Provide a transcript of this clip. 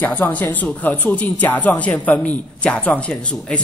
甲状腺素可促进甲状腺分泌甲状腺素。